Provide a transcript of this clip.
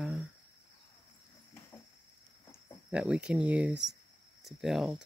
that we can use to build.